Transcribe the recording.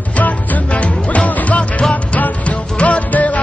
Rock tonight. We're gonna rock, rock, rock till broad daylight.